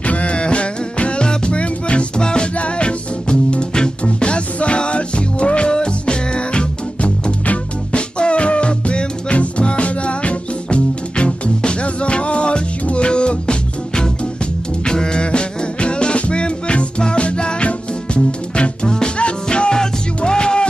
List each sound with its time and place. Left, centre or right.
0.0 s music: left
2.5 s music: left